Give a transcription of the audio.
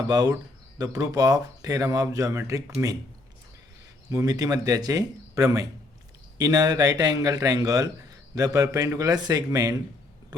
About the proof of theorem of geometric mean. भूमिती मध्याचे प्रमेय. In a right angle triangle, the perpendicular segment to